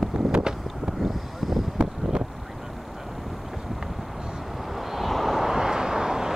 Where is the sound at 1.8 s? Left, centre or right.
Centre.